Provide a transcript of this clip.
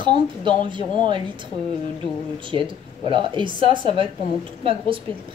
Trempe dans environ 1 litre d'eau tiède. Voilà. Et ça, ça va être pendant toute ma grosse